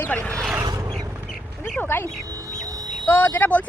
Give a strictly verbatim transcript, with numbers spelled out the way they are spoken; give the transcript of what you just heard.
পারি না, বুঝেছো গাইস? তো যেটা বলছি।